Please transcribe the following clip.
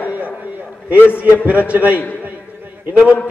தேசிய பிரச்சினை இன்னமும்.